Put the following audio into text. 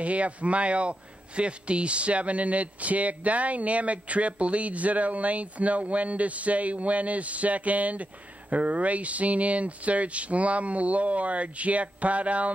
Half mile, 57 in a tick. Dynamic Trip leads at a length. Know When to Say When is second. Racing in third, Slum Lord. Jackpot.